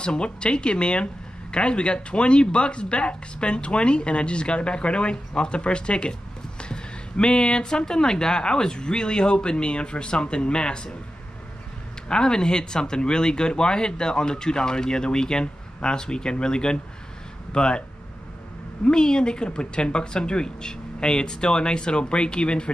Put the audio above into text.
We'll take it, man. Guys, we got 20 bucks back. Spent 20, and I just got it back right away off the first ticket. Man, something like that. I was really hoping, man, for something massive. I haven't hit something really good. Well, I hit on the $2 the other weekend. Last weekend, really good. But, man, they could have put 10 bucks under each. Hey, it's still a nice little break even for